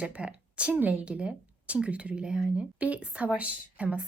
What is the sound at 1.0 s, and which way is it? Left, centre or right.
Speech, right.